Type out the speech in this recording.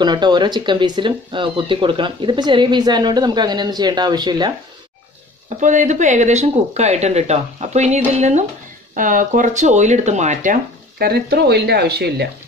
കേട്ടോ. ഓരോ ചിക്കൻ പീസിലും കുത്തി കൊടുക്കണം. ഇതിപ്പോൾ ചെറിയ പീസായതുകൊണ്ട് നമുക്ക് അങ്ങനെയൊന്നും ചെയ്യേണ്ട ആവശ്യമില്ല. അപ്പോൾ ഇതിപ്പോൾ ഏകദേശം കുക്കായിട്ടുണ്ട് കേട്ടോ. അപ്പോൾ ഇനി ഇതിൽ നിന്നും കുറച്ച് ഓയിലെടുത്ത് മാറ്റാം, കാരണം ഇത്ര ഓയിലിന്റെ ആവശ്യമില്ല.